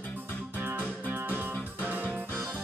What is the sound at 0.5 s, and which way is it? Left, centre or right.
Music, right.